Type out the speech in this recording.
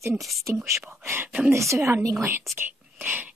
indistinguishable from the surrounding landscape.